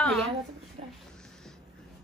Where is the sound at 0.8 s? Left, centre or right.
Right.